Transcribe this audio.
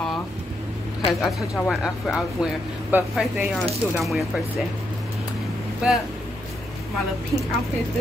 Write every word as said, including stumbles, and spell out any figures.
Because I told y'all what outfit I was wearing. But first day, y'all see what I'm wearing first day. But my little pink outfit.